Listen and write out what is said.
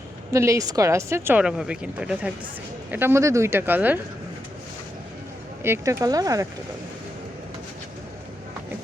Less করা আছে চওড়াভাবে কিন্তু এটা থাকতেছে। এটার মধ্যে দুইটা কালার, একটা কালার আর একটা কালার।